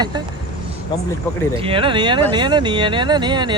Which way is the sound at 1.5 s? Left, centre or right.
Right.